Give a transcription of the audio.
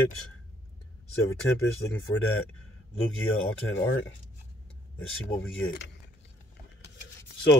Silver Tempest, looking for that Lugia alternate art. Let's see what we get. So,